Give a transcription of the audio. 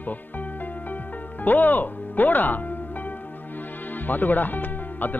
போ போ போடா. பாத்துக்கோடா. அது.